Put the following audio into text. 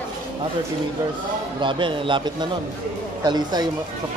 Ah, 30 meters. Grabe, lapit na nun. Talisay, sa